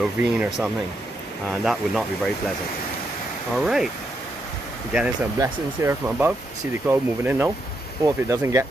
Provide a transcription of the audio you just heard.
Ravine or something, and that would not be very pleasant. All right, getting some blessings here from above. See the cloud moving in now. Hope it doesn't get